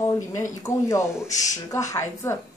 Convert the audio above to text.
里面一共有10个孩子。